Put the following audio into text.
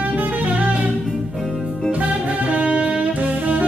(no speech)